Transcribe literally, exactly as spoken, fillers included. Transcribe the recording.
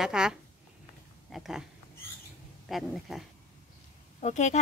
นะคะ นะคะ แป๊บนะคะ โอเคค่ะ